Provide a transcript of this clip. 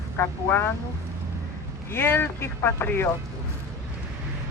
Kapłanów, wielkich patriotów.